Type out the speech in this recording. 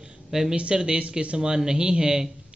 वह मिस्र देश के समान नहीं है।